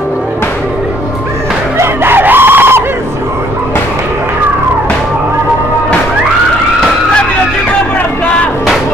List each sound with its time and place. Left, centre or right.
1.8 s screaming: right